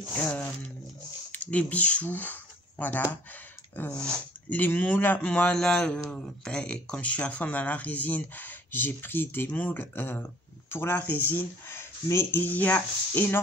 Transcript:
Les bijoux, voilà. Les moules, moi là, comme je suis à fond dans la résine, j'ai pris des moules pour la résine, mais il y a énormément.